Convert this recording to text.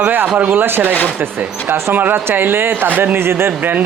আফারগুলো সেলাই করতেছে। কাস্টমাররা চাইলে তাদের নিজেদের ব্র্যান্ড।